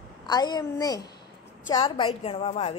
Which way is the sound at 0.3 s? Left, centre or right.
Centre.